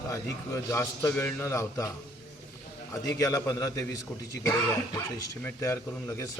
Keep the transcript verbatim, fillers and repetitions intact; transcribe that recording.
अधिक जास्त वेळ न लावता अधिक याला पंधरा ते वीस कोटीची गरज आहे, त्याचं एस्टिमेट तयार करून लगेच.